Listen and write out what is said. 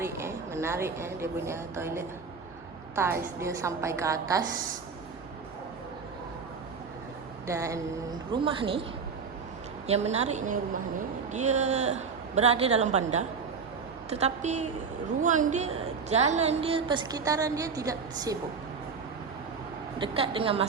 Menarik eh, dia punya toilet. Tiles dia sampai ke atas. Dan rumah ni, yang menariknya rumah ni, dia berada dalam bandar, tetapi ruang dia, jalan dia, persekitaran dia tidak sibuk. Dekat dengan